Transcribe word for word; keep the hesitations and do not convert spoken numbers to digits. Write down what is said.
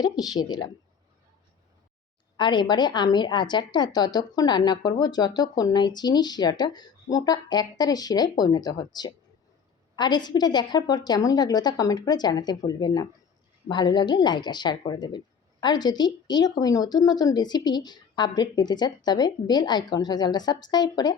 মিশিয়ে দিলাম। আর এবারে আমের আচারটা ততক্ষণ রান্না করব যতক্ষণ না এই চিনির শিরাটা মোটা একতারের শিরায় পরিণত হচ্ছে। আর রেসিপিটা দেখার পর কেমন লাগলো তা কমেন্ট করে জানাতে ভুলবেন না। ভালো লাগলে লাইক আর শেয়ার করে দেবেন। আর যদি এরকমই নতুন নতুন রেসিপি আপডেট পেতে চান, তবে বেল আইকন চ্যানেলটা সাবস্ক্রাইব করে।